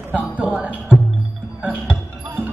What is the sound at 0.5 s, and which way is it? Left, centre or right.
Music, right.